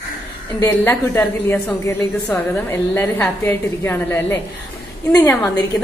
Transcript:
എന്റെ എല്ലാ കൂട്ടുകാർക്കും ലിയാസ് ഹോം കെയറിലേക്ക് സ്വാഗതം. എല്ലാവരും ഹാപ്പി ആയിട്ടിരിക്കുകയാണല്ലോ അല്ലേ? ഇന്ന് ഞാൻ വന്നിരിക്കുന്നത്